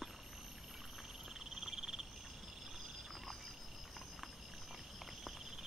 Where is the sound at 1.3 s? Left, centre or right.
Centre.